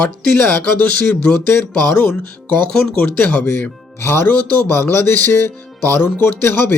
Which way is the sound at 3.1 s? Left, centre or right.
Left.